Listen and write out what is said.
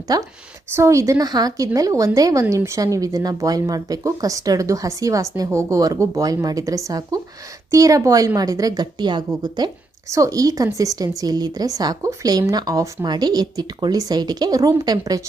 So ಇದನ್ನು ಹಾಕಿದ್ಮೇಲೆ ಒಂದೇ ಒಂದು ನಿಮಿಷ ನೀವು ಇದನ್ನು ಬಾಯ್ಲ್ ಮಾಡಬೇಕು. ಕಸ್ಟರ್ಡ್ದು ಹಸಿ ವಾಸನೆ ಹೋಗೋವರೆಗೂ ಬಾಯ್ಲ್ ಮಾಡಿದರೆ ಸಾಕು. ತೀರಾ ಬಾಯ್ಲ್ ಮಾಡಿದರೆ ಗಟ್ಟಿಯಾಗಿ ಹೋಗುತ್ತೆ. ಸೊ ಈ ಕನ್ಸಿಸ್ಟೆನ್ಸಿಯಲ್ಲಿದ್ದರೆ ಸಾಕು. ಫ್ಲೇಮ್ನ ಆಫ್ ಮಾಡಿ ಎತ್ತಿಟ್ಕೊಳ್ಳಿ ಸೈಡಿಗೆ. Room temperature.